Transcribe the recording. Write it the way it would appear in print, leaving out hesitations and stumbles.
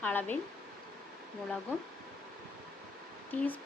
അളവിൽ മുളകും.